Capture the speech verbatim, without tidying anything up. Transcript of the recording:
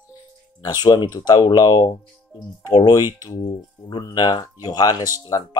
Nasuami tu tau lao umpoloi tu ulunna Yohanes lan.